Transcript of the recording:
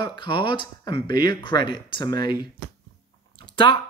Work hard and be a credit to me. That